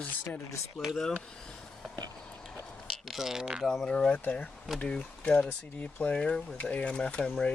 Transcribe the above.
There's a standard display though, with our odometer right there. We do got a CD player with AM/FM radio.